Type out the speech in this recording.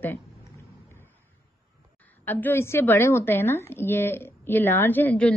हैं। अब जो इससे बड़े होते हैं ना, ये लार्ज है, जो।